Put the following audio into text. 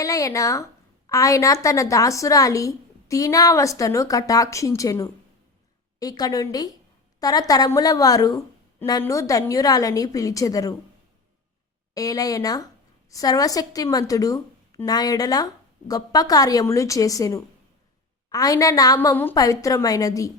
ఏలయన ఆయన తన దాసురాలి దీనావస్థను కటాక్షించెను. ఇక నుండి తరతరముల వారు నన్ను ధన్యురాలని పిలిచెదరు. ఏలయన సర్వశక్తిమంతుడు నా ఎడల గొప్ప కార్యములు చేసెను. ఆయన నామము పవిత్రమైనది.